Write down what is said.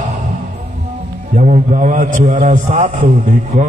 yang membawa juara 1 di.